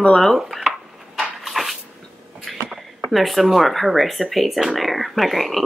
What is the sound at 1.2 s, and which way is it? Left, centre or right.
Dog, centre.